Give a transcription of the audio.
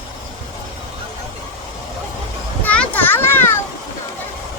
না, দাঁড়াও।